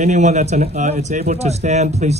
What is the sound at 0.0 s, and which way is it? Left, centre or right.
Speech, right.